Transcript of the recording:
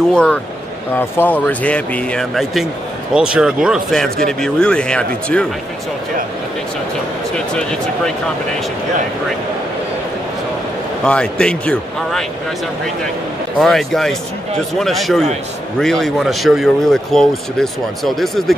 Your followers happy, and I think all Shirogorov fans going to be really happy too. I think so too. I think so too. It's a great combination. Yeah, I agree. So. All right, thank you. All right, you guys have a great day. All right, guys, just want to show you, really want to show you really close to this one. So this is the